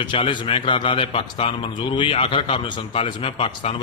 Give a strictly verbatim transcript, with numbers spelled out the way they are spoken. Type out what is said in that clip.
चालीस में करारदाद पाकिस्तान मंजूर हुई। आखिरकार उन्नीस सौ उनतालीस में पाकिस्तान।